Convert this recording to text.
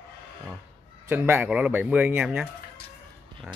Đó. Chân bệ của nó là 70 anh em nhé. Đấy.